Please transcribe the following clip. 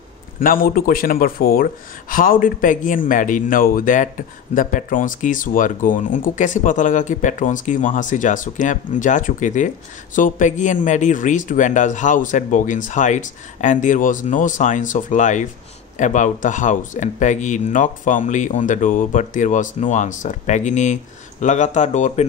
Now move to question number 4. How did Peggy and Maddie know that the Petronskis were gone? उनको कैसे पता लगा कि Petronski वहाँ से जा चुके थे? So Peggy and Maddie reached Wanda's house at Boggins Heights and there was no signs of life about the house, and Peggy knocked firmly on the door but there was no answer. Peggy ने लगातार door पे